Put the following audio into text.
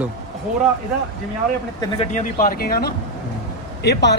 ہور آ ایہدا، جیویں آہ اپنے تن گڈیاں دی پارکنگ آ نا، ایہہ۔